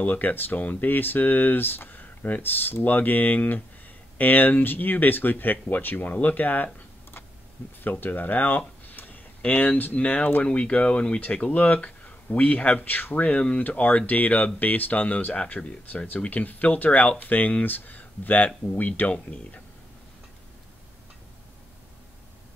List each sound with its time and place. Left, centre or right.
0.0 s speech: left
6.2 s computer keyboard: left
7.8 s speech: left
13.4 s speech: left
13.7 s speech: left